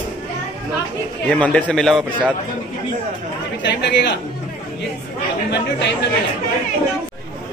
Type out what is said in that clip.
ये मंदिर से मिला हुआ प्रसाद। अभी टाइम लगेगा, ये अभी मंदिर टाइम लगेगा।